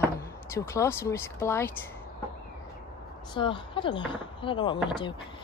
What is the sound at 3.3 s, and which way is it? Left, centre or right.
A woman's voice, centre.